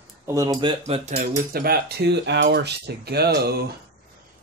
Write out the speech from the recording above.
A little bit, but with about 2 hours to go,